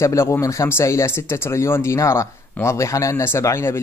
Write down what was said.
تبلغ من 5 إلى 6 تريليون دينار، موضحا أن 70%